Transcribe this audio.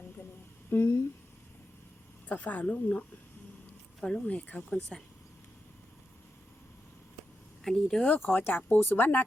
เพิ่น ก็ฝ่าลงเนาะ ฝ่าลงให้เขาคนสั่น อันนี้เด้อขอจากปูสุวรรณ